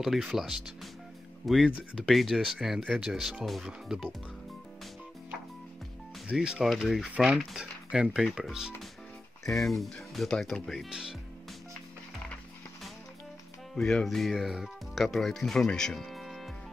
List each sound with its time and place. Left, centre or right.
0.0 s speech: centre
1.7 s speech: centre
2.0 s speech: centre
6.2 s speech: centre
10.9 s speech: centre
13.7 s speech: centre